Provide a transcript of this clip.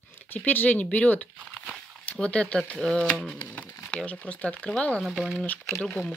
Теперь Женя берет вот этот, я уже просто открывала, она была немножко по-другому.